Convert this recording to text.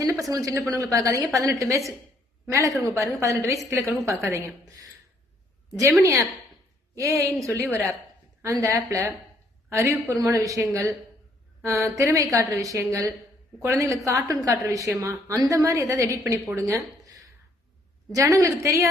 சின்ன பசங்களும் சின்ன பொண்ணுங்களை பார்க்காதீங்க. 18 வயசு மேலே இருக்கிறவங்க பாருங்க, 18 வயசு கீழே இருக்கிறவங்க பார்க்காதீங்க. ஜெமினி ஆப், ஏஐன்னு சொல்லி ஒரு ஆப். அந்த ஆப்ல அறிவுபூர்வமான விஷயங்கள், திறமை காட்டுற விஷயங்கள், குழந்தைங்களுக்கு கார்ட்டூன் காட்டுற விஷயமா அந்த மாதிரி ஏதாவது எடிட் பண்ணி போடுங்க. ஜனங்களுக்கு தெரியாத.